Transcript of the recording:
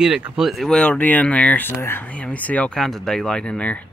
Get it completely welded in there, so yeah, we see all kinds of daylight in there.